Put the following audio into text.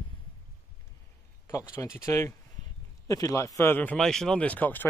Cox 22. If you'd like further information on this Cox